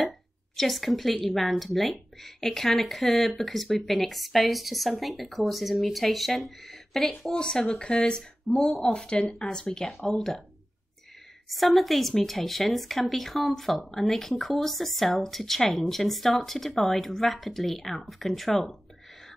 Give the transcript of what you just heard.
Just completely randomly. It can occur because we've been exposed to something that causes a mutation, but it also occurs more often as we get older. Some of these mutations can be harmful and they can cause the cell to change and start to divide rapidly out of control.